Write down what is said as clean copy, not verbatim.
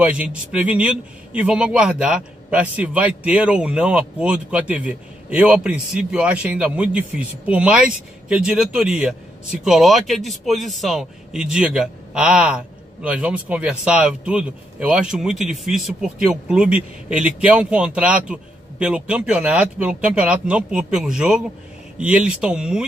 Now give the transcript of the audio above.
A gente desprevenido e vamos aguardar para se vai ter ou não acordo com a TV. Eu, a princípio, acho ainda muito difícil. Por mais que a diretoria se coloque à disposição e diga, ah, nós vamos conversar tudo, eu acho muito difícil porque o clube ele quer um contrato pelo campeonato, não pelo jogo, e eles estão muito